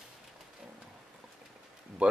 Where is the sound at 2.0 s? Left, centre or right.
Right.